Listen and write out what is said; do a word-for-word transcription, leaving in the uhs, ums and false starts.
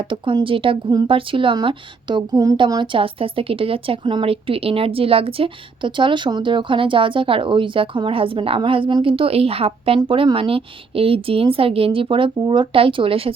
এতক্ষণ যেটা ঘুম পাড়ছিল আমার, তো ঘুমটা মনে হচ্ছে আস্তে আস্তে কেটে যাচ্ছে, এখন আমার একটু এনার্জি লাগছে। তো চলো সমুদ্রের ওখানে যাওয়া যাক। আর ওই দেখো আমার হাজব্যান্ড, আমার হাজব্যান্ড কিন্তু এই হাফ প্যান্ট পরে, মানে এই জিন্স আর গেঞ্জি পরে পুরোটাই চলে এসেছে।